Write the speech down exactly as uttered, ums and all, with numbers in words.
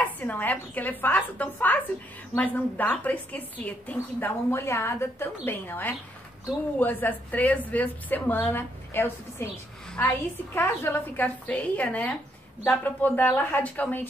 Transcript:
Não é? Porque ela é fácil, tão fácil, mas não dá pra esquecer, tem que dar uma molhada também, não é? Duas às três vezes por semana é o suficiente. Aí, se caso ela ficar feia, né, dá pra podar ela radicalmente.